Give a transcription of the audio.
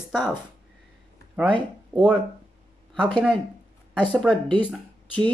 Stuff, right? Or how can I separate this G?